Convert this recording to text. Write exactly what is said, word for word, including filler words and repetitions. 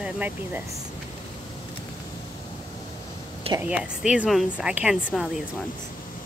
It might be this. Okay, yes, these ones, I can smell these ones.